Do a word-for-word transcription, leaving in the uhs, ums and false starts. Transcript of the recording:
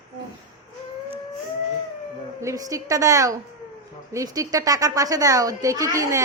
লিপস্টিকটা দাও, লিপস্টিকটা টাকার পাশে দাও, দেখি কি নেয়।